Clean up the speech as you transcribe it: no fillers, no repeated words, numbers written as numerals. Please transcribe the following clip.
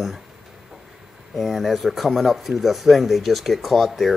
And as they're coming up through the thing, they just get caught there.